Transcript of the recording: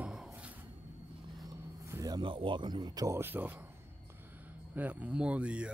Yeah, I'm not walking through the taller stuff. Yeah, more of the